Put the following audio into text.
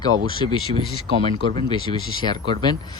অবশ্যই বেশি বেশি কমেন্ট করবেন, বেশি বেশি শেয়ার করবেন।